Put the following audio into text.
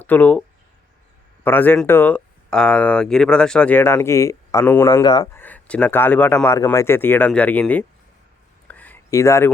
భక్తులు ప్రజెంట్ గిరి ప్రదక్షిణ చేయడానికి అనుగుణంగా చిన్న కాలిబాట మార్గం అయితే తీయడం జరిగింది. ఈ దారి.